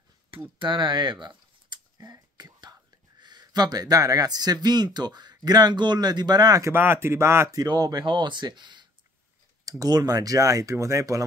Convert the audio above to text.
Puttana Eva. Che palle. Vabbè, dai ragazzi, si è vinto. Gran gol di Barak, batti, ribatti, robe, cose. Gol mangiai il primo tempo.